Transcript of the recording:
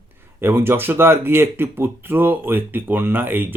এবং যশোদার গৃহে একটি পুত্র ও একটি কন্যা। এই